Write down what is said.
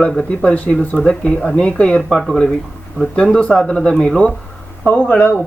ಗತಿ ಪರಿಶೀಲಿಸುವುದಕ್ಕೆ ಅನೇಕ ಏರ್ಪಾಟುಗಳಿವೆ. ಪ್ರತಿಯೊಂದು ಸಾಧನದ ಮೇಲೂ ಅವುಗಳ.